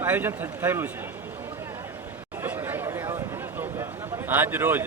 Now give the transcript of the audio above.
આયોજન થયેલું છે. આજ રોજ.